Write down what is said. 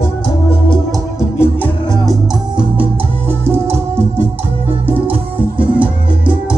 Mi tierra.